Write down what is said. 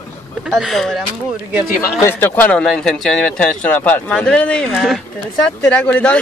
Allora, hamburger. Sì, ma questo qua non ha intenzione di mettere da nessuna parte. Ma dove lo devi mettere? 7 regole d'oro.